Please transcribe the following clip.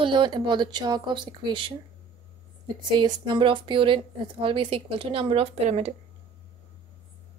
Learn about the Chargaff's equation. It says number of purine is always equal to number of pyrimidine.